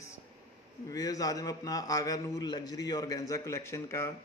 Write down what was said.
Viewers, आज हम अपना आगा नूर luxury organza collection का।